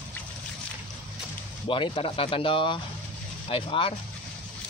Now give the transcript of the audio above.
Buah ni tak ada tanda-tanda IFR.